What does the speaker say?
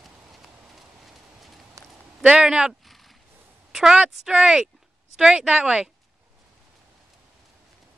There, now trot straight. Straight that way.